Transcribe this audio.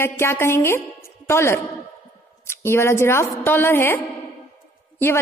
क्या कहेंगे? टॉलर। ये वाला जिराफ टॉलर है। ये वाला।